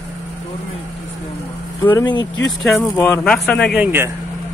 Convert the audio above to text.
4200 kami bor. 4200 kami bor. Naq sanaganga.